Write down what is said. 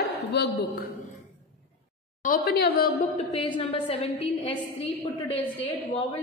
Workbook. Open your workbook to page number 17, S3, put today's date, vowel.